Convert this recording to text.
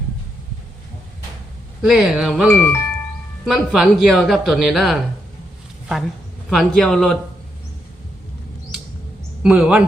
เลขอะมันฝันเกี่ยวกับตัวนี้นะ ฝัน ฝันเกี่ยวรถ มื้อวัน